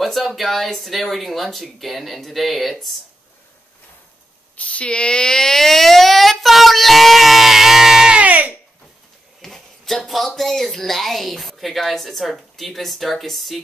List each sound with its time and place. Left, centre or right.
0.0 s speech: centre
4.6 s speech: left; by 8.2 s centre
8.2 s a sound: right
9.4 s speech: centre